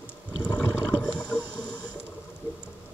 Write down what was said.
(no speech)